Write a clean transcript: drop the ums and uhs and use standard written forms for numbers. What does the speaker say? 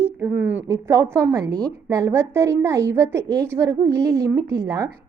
ಈ ಪ್ಲಾಟ್ಫಾರ್ಮಲ್ಲಿ 40ರಿಂದ 50 ಏಜ್ವರೆಗೂ ಇಲ್ಲಿ ಲಿಮಿಟ್ ಇಲ್ಲ.